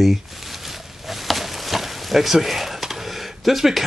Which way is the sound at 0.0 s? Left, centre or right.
Centre.